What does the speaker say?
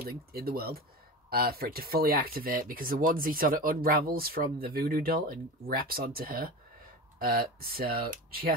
In the world, for it to fully activate, because the onesie sort of unravels from the voodoo doll and wraps onto her. So she has